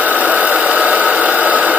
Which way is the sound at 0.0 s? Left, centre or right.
Right.